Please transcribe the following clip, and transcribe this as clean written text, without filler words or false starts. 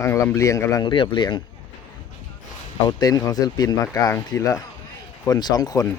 ลังลำเลียงกำลังเรียบเรียง เอาเต็นท์ของศิลปินมากางทีละ คนสองคน